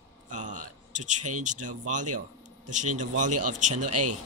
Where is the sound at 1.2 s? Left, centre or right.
Right.